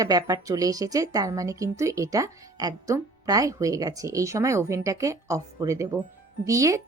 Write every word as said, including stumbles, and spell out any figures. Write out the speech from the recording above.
ব্যাপার চলে এসেছে, তার মানে কিন্তু এটা একদম প্রায় হয়ে গেছে। এই সময় ওভেনটাকে অফ করে দেব, দিয়ে।